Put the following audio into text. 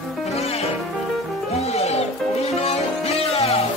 3, 2, 1, via!